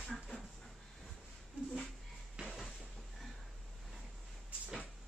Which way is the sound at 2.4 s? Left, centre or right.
Centre.